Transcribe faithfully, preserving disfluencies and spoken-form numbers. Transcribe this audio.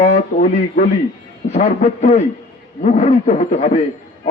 পথ, অলি গলি সর্বত্রই মুখরিত হতে হবে।